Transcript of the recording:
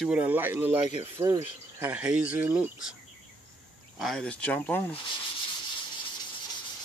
See what I light look like at first, how hazy it looks. All right, let's jump on it.